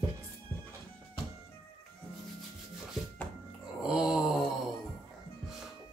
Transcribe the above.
Oh.